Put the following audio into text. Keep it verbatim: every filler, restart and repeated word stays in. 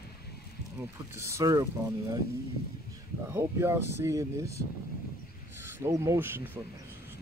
I'm gonna put the syrup on it. I, I hope y'all seeing this. Slow motion for me.